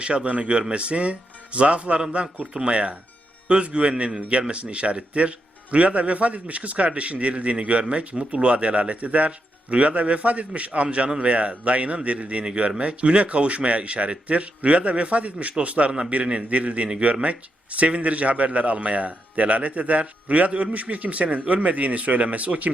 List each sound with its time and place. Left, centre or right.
0.0 s a man's voice: right